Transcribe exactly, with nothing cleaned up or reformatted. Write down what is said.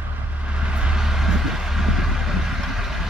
(no speech)